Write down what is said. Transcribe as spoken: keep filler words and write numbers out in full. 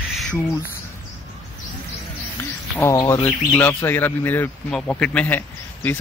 Shoes और gloves वगैरह भी मेरे पॉकेट में है, तो ये।